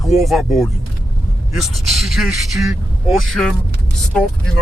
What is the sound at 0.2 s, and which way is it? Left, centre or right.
Speech, centre.